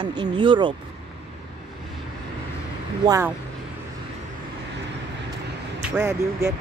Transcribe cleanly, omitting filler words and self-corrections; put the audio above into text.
In Europe. Wow. Where do you get